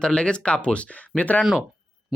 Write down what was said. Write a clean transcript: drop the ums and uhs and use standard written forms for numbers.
लगेच कापूस. मित्रांनो.